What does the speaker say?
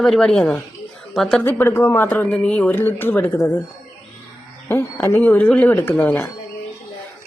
പരിപാടിയാണോ? പത്രത്തിൽ പെടുക്കുമ്പോൾ മാത്രം എന്താ നീ 1 ലിറ്റർ പെടുക്കുന്നത്? അല്ലെങ്കിൽ ഒരു തുള്ളി പെടുക്കുന്നവനാ?